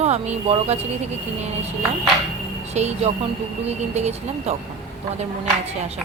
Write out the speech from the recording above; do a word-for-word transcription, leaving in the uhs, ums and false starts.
আমি বড় কাছারি থেকে কিনে এনেছিলাম, সেই যখন ডুগডুগি কিনতে গেছিলাম তখন, তোমাদের মনে আছে আশা।